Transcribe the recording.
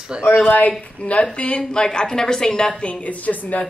Or like nothing. Like I can never say nothing. It's just nothing.